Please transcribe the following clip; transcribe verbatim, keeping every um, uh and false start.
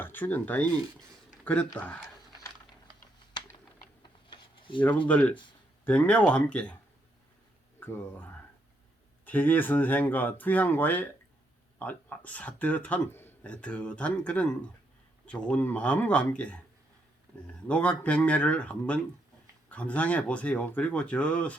춘연다인이 그렸다. 여러분들 백매와 함께 그 퇴계 선생과 두향과의 아, 아, 사뜻한 애틋한 그런 좋은 마음과 함께 노각 백매를 한번 감상해 보세요. 그리고 저.